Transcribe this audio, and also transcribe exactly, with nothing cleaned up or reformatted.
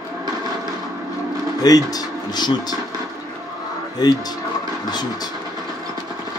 Hide and shoot. Hide and shoot.